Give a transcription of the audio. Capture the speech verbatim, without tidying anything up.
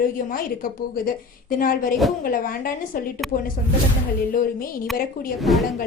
ஆரோக்கியமா இருக்க போகுது. இது நாள் வரைக்கும் உங்களை வேண்டான்னு சொல்லிட்டு போன சொந்த பந்தங்கள் எல்லோருமே இனி வரக்கூடிய காலங்கள்.